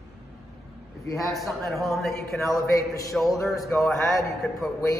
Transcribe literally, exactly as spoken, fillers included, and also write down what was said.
If you have something at home that you can elevate the shoulders, go ahead. You could put weight.